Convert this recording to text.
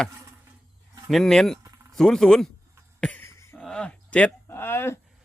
เน้นเน้นๆ00 7